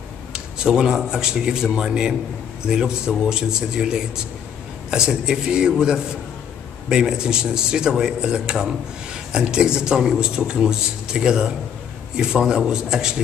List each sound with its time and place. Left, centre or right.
0.3 s a man's voice: centre